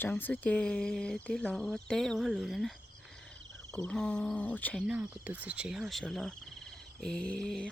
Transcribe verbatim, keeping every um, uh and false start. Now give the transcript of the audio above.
Chẳng sư chế tí lọ ô té ô lử nè, cụ ho ô cháy nó cụ tự chỉ họ sợ lo ê.